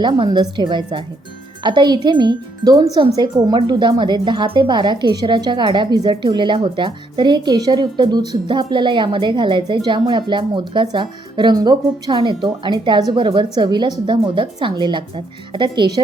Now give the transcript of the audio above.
मंदच ठेवायचा आहे. आता इथे मी 2 चमचे कोमट दुधामध्ये 10 ते 12 केशराच्या काड्या भिजत ठेवलेल्या होत्या. तर हे केशरयुक्त दूधसुद्धा आपल्याला यामध्ये घालायचं आहे, ज्यामुळे आपल्या मोदकाचा रंग खूप छान येतो आणि त्याचबरोबर चवीला सुद्धा मोदक चांगले लागतात. आता केशर